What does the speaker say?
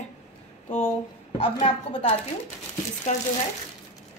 तो अब मैं आपको बताती हूँ इसका जो है।